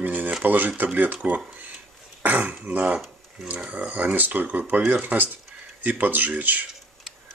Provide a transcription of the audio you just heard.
Положить таблетку на огнестойкую поверхность и поджечь.